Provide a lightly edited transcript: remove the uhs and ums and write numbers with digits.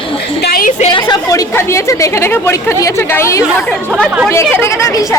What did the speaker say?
Guys, এরা সব পরীক্ষা দিয়েছে, দেখে দেখে পরীক্ষা দিয়েছে গাইস। সবাই দেখে দেখে তো।